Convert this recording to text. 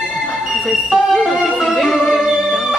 C'est fou, c'est bien.